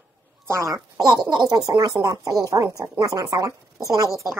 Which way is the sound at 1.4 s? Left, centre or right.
Right.